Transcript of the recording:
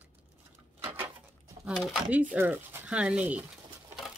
Oh, these are honey.